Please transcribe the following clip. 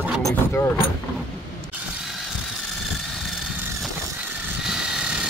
When we started.